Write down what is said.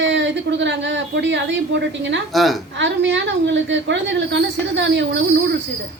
இது கொடுக்குறாங்க பொடி, அதையும் போட்டுட்டீங்கன்னா அருமையான உங்களுக்கு குழந்தைகளுக்கான சிறுதானிய உணவு நூடுல்ஸ் இது.